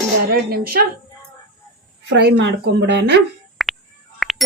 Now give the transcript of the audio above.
2 ನಿಮಿಷ ಫ್ರೈ ಮಾಡ್ಕೊಂಬಿಡೋಣ.